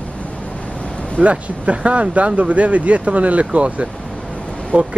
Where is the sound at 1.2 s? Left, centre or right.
Right.